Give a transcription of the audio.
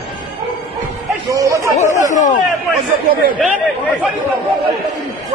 What's wrong? What's the problem? What is the problem?